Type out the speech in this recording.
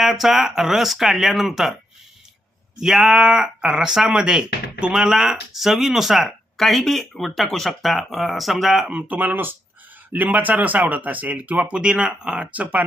याचा रस काढल्यानंतर या रसामध्ये तुम्हाला चवीनुसार काही बी टाकू शकता. समजा तुम्हाला लिंबाचा रस आवडत असेल किंवा पुदिनाचं पान.